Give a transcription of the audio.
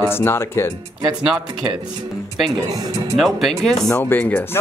It's not a kid. It's not the kids. Bingus. No Bingus? No Bingus.